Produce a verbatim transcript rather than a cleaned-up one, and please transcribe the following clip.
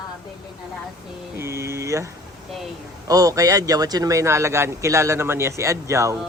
Bili na lang si Iya. Teo. Oh, kay Adjaw, at yun may inaalagaan. Kilala naman niya si Adjaw.